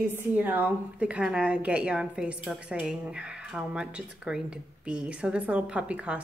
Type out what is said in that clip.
You know, they kind of get you on Facebook saying how much it's going to be. So this little puppy cost